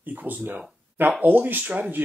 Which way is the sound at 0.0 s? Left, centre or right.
Right.